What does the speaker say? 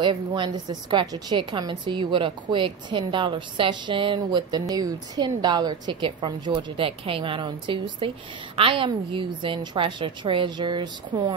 Everyone, this is Scratcher Chick coming to you with a quick $10 session with the new $10 ticket from Georgia that came out on Tuesday. I am using Trasher Treasures Corn.